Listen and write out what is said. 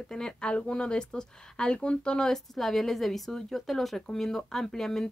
Tener alguno de estos, algún tono de estos labiales de Bissú, yo te los recomiendo ampliamente.